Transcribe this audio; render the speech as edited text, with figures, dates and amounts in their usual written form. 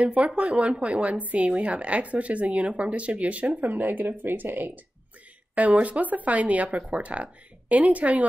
In 4.1.1c, we have x, which is a uniform distribution from -3 to 8. And we're supposed to find the upper quartile. Anytime you